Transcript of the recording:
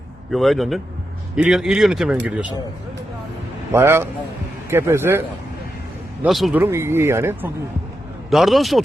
Yuvaya döndün. İl yönetimine mi giriyorsun? Evet. Bayağı Kepez'de nasıl durum? İyi yani. Çok iyi. Dardanos'ta.